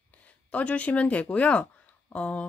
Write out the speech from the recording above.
떠주시면 되고요.